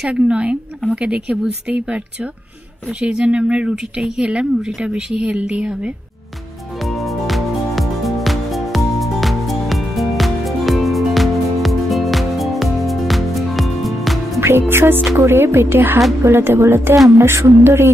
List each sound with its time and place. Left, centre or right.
0.1 s speech: right
3.0 s speech: centre
7.2 s music: centre
14.4 s speech: right